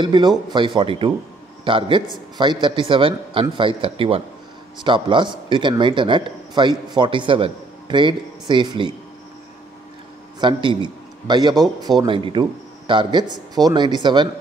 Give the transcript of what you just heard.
Sell below 542, targets 537 and 531. Stop loss you can maintain at 547. Trade safely. Sun TV, buy above 492, targets 497.